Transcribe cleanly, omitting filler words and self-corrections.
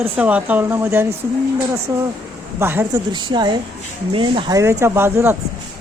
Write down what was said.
असं वातावरणामध्ये आणि सुंदर असं बाहेरचं दृश्य आहे. मेन हायवेच्या बाजूलाच.